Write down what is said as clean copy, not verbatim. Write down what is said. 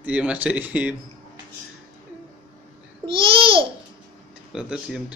Diem aja, Im. Foto diem.